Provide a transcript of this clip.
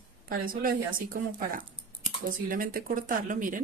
Para eso lo dejé así como para posiblemente cortarlo, miren.